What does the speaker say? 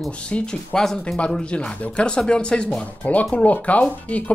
No sítio e quase não tem barulho de nada. Eu quero saber onde vocês moram. Coloca o local e